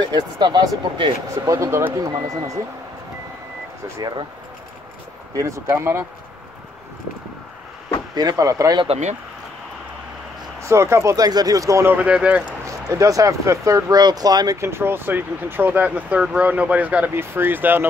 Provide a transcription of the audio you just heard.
Este está fácil porque se puede controlar aquí, nomás le hacen así. Se cierra. Tiene su cámara. Tiene para la traila también. So a couple of things that he was going over there. It does have the third row climate control, so you can control that in the third row. Nobody's got to be freezed out.